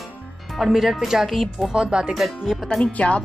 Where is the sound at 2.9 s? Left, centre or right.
Left.